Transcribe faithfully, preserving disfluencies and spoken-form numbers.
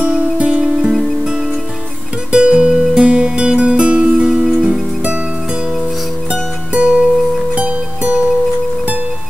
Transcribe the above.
(no speech)